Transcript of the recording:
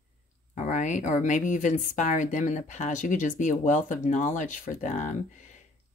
All right. Or maybe you've inspired them in the past. You could just be a wealth of knowledge for them.